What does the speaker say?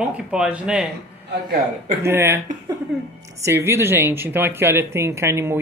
Como que pode, né? Ah, cara. É. Servido, gente. Então aqui, olha, tem carne moída.